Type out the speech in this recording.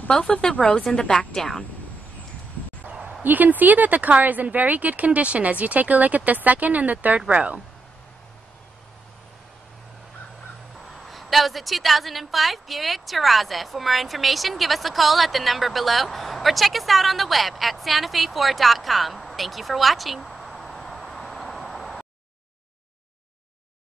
Both of the rows in the back down. You can see that the car is in very good condition as you take a look at the second and the third row. That was a 2005 Buick Terraza. For more information, give us a call at the number below or check us out on the web at santafeford.com. Thank you for watching.